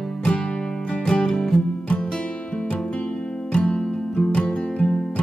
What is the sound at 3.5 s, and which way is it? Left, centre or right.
Music, left.